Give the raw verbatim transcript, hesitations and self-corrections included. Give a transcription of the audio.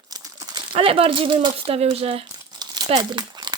Ale bardziej bym obstawiał, że Pedri.